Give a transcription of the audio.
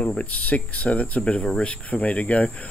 Little bit sick, so that's a bit of a risk for me to go.